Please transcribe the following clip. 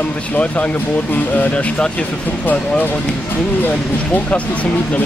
Haben sich Leute angeboten, der Stadt hier für 500 Euro dieses Ding, diesen Stromkasten zu mieten, damit